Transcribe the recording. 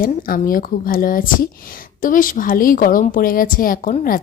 আমিও খুব ভালো আছি। তো বেশ ভালোই গরম পড়ে গেছে এখন।